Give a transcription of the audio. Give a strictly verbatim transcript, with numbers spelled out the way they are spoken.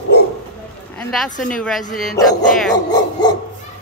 And that's a new resident up there.